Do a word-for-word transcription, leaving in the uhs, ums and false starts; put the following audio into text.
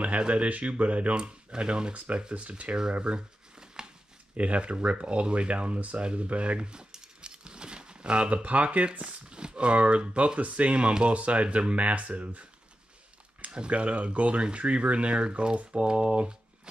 That had that issue, but I don't I don't expect this to tear ever. It'd have to rip all the way down the side of the bag. Uh, the pockets are about the same on both sides. They're massive. I've got a golden retriever in there, golf ball.